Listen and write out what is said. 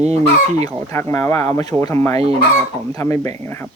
นี่มีพี่เขาทักมาว่าเอามาโชว์ทำไมนะครับผมถ้าไม่แบ่งนะครับ